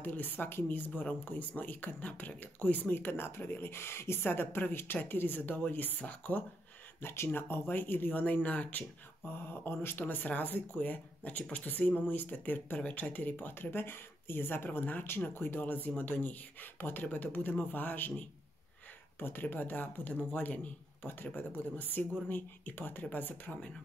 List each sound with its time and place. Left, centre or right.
0.0 s speech: left
7.0 s speech: left
9.3 s speech: left
21.0 s speech: left